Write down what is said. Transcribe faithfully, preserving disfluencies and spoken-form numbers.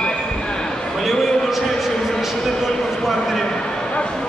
Болевые удушающие разрешены только в партере.